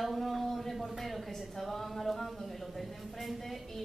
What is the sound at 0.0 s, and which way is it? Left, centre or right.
A woman's voice, centre.